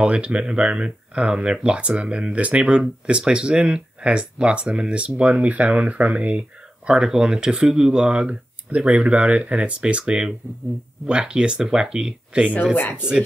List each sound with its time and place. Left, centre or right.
0.0 s speech: centre
12.7 s speech: left